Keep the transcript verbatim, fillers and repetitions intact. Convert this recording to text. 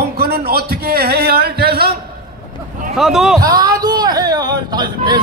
벙커는 어떻게 해야 할 대상? 타도! 타도해야 할 대상.